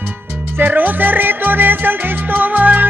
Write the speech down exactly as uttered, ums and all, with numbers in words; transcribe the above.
Cerro, cerrito de San Cristóbal.